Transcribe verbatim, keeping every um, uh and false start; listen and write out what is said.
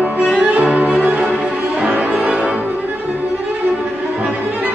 (no speech)